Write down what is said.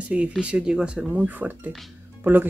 Ese edificio llegó a ser muy fuerte, por lo que